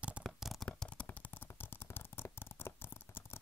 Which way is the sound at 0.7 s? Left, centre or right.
Centre.